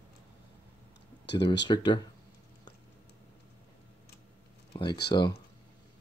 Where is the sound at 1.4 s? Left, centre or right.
Left.